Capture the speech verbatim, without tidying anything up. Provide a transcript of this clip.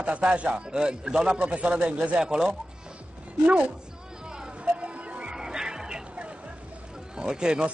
Stai așa. Doamna profesoară de engleză e acolo? Nu. Ok, nu o.